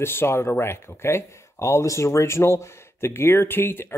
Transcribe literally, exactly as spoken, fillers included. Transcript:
This side of the rack, okay? All this is original. The gear teeth are